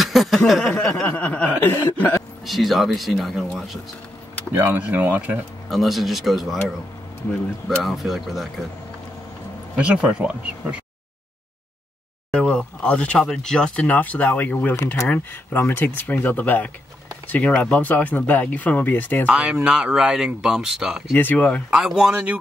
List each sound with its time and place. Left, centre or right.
0.0 s a sound: centre
0.7 s speech: centre
1.0 s chuckle: centre
2.4 s speech: centre
4.6 s speech: right
5.7 s speech: centre
7.8 s speech: centre
9.8 s speech: centre
12.3 s speech: centre
17.8 s speech: left
19.2 s speech: centre
21.1 s speech: left
21.6 s speech: centre